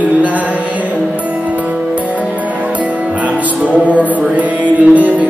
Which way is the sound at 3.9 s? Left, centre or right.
Right.